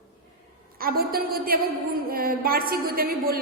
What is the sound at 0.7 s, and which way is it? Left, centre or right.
A woman's voice, right.